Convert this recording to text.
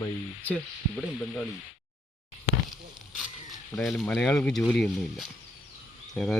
ഛേ, ഇവിടെയും ബംഗാളി. ഇവിടെ ആയാലും മലയാളികൾക്ക് ജോലിയൊന്നുമില്ല. ഏതായാലും.